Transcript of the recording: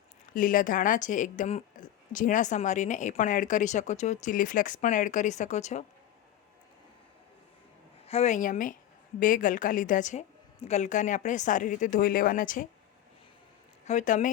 લીલા ધાણા છે એકદમ ઝીણા સમારીને એ પણ એડ કરી શકો છો. ચીલી ફ્લેક્સ પણ એડ કરી શકો છો. હવે અહીંયા મેં બે ગલકા લીધા છે. ગલકાને આપણે સારી રીતે ધોઈ લેવાના છે. હવે તમે